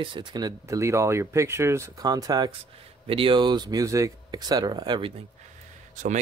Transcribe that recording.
It's going to delete all your pictures, contacts, videos, music, etc., everything. So make